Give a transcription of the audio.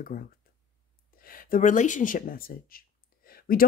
Growth. The relationship message. We don't.